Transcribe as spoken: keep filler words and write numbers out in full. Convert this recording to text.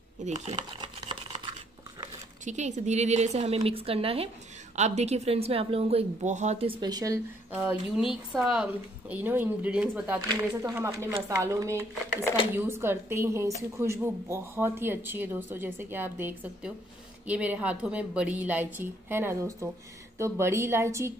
ये देखिए, ठीक है, इसे धीरे धीरे से हमें मिक्स करना है। आप देखिए फ्रेंड्स, मैं आप लोगों को एक बहुत ही स्पेशल यूनिक सा you know ingredients बताती हूँ। वैसे तो हम अपने मसालों में इसका यूज़ करते ही हैं, इसकी खुशबू बहुत ही अच्छी है दोस्तों। जैसे कि आप देख सकते हो, ये मेरे हाथों में बड़ी इलायची है ना दोस्तों। तो बड़ी इलायची।